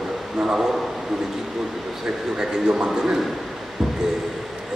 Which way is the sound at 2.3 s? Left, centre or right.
Centre.